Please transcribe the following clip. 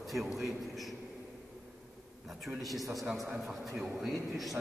Theoretisch. Natürlich ist das ganz einfach theoretisch.